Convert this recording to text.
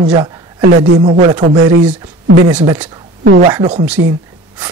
الذي مولته باريس بنسبة 51%.